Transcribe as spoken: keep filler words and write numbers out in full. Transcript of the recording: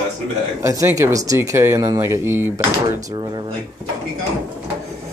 I think it was D K and then like an E backwards or whatever. Like Donkey Kong?